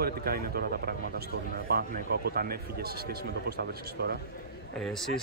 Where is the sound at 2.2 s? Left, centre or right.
Right.